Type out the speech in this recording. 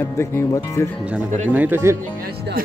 देखने के बाद फिर जाना पड़ेगा, नहीं तो फिर।